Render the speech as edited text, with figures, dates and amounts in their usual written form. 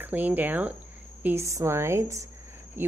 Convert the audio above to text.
Cleaned out these slides. You